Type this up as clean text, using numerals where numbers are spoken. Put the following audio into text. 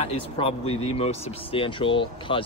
That is probably the most substantial